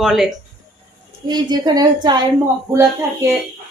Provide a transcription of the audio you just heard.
বলে। এই যেখানে চায়ের মগগুলা থাকে।